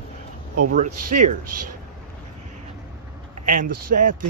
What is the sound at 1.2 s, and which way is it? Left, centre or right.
Speech, right.